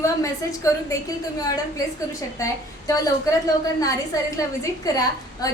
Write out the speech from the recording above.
किंवा मेसेज करून देखील तुम्ही ऑर्डर प्लेस करू शकताय. तेव्हा लवकरात लवकर नारी सारीजला व्हिजिट करा.